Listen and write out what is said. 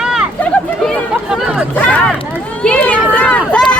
김수찬! 김수찬!